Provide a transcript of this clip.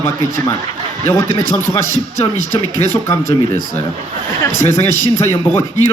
받겠지만 요것 때문에 점수가 10점, 20점이 계속 감점이 됐어요. 세상에 심사위원 보고.